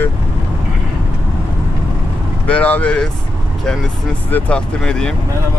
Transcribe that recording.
Beraberiz. Kendisini size takdim edeyim. Merhaba.